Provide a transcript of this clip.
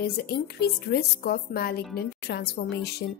is an increased risk of malignant transformation.